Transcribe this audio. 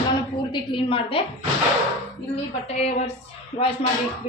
ನಾನು ಪೂರ್ತಿ ಕ್ಲೀನ್ ಮಾಡಿದೆ. ಇಲ್ಲಿ ಬಟ್ಟೆ ವಾಶ್ ಮಾಡಿ.